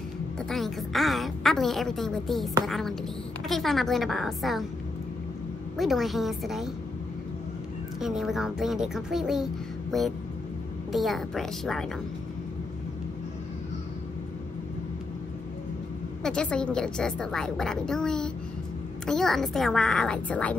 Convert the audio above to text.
The thing, because I blend everything with these, but I don't want to do that. I can't find my blender ball, so we doing hands today. And then we're going to blend it completely with the brush. You already know. But just so you can get a gist of like what I be doing, and you'll understand why I like to lighten.